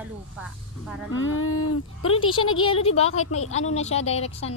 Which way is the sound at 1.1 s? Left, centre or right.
Left.